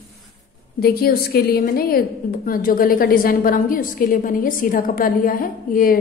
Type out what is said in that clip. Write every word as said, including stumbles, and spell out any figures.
देखिए उसके लिए मैंने ये जो गले का डिज़ाइन बनाऊंगी उसके लिए मैंने ये सीधा कपड़ा लिया है। ये।